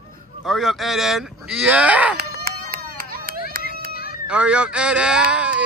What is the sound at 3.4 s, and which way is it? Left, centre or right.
Run, left.